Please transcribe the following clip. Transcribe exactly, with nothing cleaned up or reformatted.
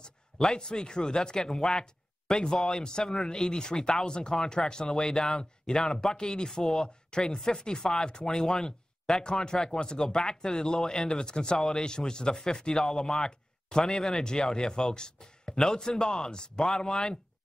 Light sweet crude, that's getting whacked. Big volume, seven hundred eighty-three thousand contracts on the way down. You're down a buck eighty-four, trading fifty-five twenty-one. That contract wants to go back to the lower end of its consolidation, which is the fifty dollar mark. Plenty of energy out here, folks. Notes and bonds. Bottom line,